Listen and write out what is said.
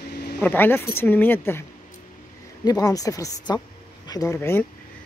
4800 درهم. اللي بغاهم 06 41.